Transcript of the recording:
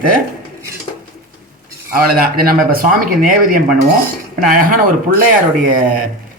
அவ்வளோதான். இதை நம்ம இப்போ சுவாமிக்கு நேவேத்தியம் பண்ணுவோம். அழகான ஒரு பிள்ளையாருடைய.